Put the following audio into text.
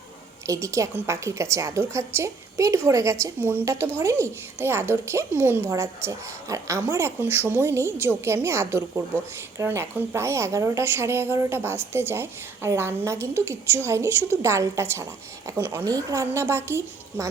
এদিকে এখন পাখির কাছে আদর খাচ্ছে, পেট ভরে গেছে, মনটা তো ভরেনি, তাই আদর খেয়ে মন ভরাচ্ছে। আর আমার এখন সময় নেই যে ওকে আমি আদর করব, কারণ এখন প্রায় 11টা 11:30 বাজতে যায়, আর রান্না কিন্তু কিচ্ছু হয়নি, শুধু ডালটা ছাড়া। এখন অনেক রান্না বাকি।